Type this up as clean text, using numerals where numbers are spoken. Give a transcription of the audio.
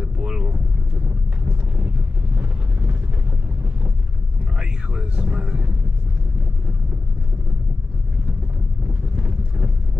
De polvo. Ay, hijo de su madre.